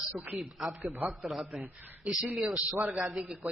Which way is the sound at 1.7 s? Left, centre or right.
Right.